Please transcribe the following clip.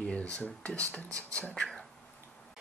Ideas of distance, etc.